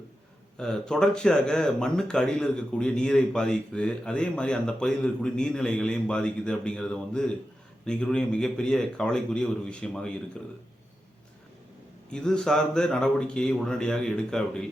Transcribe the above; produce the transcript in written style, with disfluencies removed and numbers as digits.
தொடர்ச்சியாக மண்ணுக்கு அடியில் இருக்கக்கூடிய நீரை பாதிக்குது. அதே மாதிரி அந்த பகுதியில் இருக்கக்கூடிய நீர்நிலைகளையும் பாதிக்குது அப்படிங்கிறது வந்து இன்றைக்கு மிகப்பெரிய கவலைக்குரிய ஒரு விஷயமாக இருக்கிறது. இது சார்ந்த நடவடிக்கையை உடனடியாக எடுக்காவிடில்.